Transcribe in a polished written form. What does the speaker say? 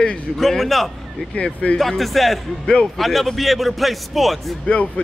Growing up, You can't faze you. Doctor said You built for this. I'll never be able to play sports. You built for